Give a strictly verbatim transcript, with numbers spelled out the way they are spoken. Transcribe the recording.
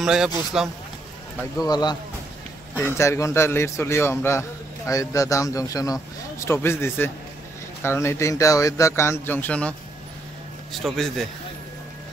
আমরা ইয়া পৌঁছলাম, ভাগ্যবালা তিন চার ঘন্টা লেট চলিও আমরা অযোধ্যা ধাম জংশনও স্টপেজ দিছে, কারণ এই ট্রেনটা অযোধ্যা কান্ট জংশনও স্টপেজ দেয়।